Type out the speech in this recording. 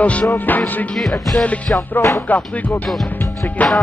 Ως φυσική εξέλιξη ανθρώπου καθήκοντος. Ξεκινά.